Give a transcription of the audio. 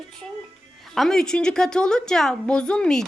Ama üçüncü katı olunca bozulmayacak.